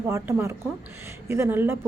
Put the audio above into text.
வாட்டமாக இருக்கும். இதை நல்லா.